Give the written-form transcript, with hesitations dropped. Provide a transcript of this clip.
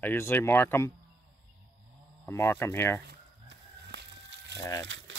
I usually mark them. I mark them here. And